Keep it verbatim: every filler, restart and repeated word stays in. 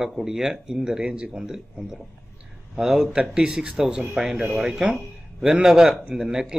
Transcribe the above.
வரக்கூடிய இந்த ரேஞ்சுக்கு வந்து வந்துடும். அதாவது thirty six thousand five hundred வரைக்கும் வென்னவர் இந்த நெக்.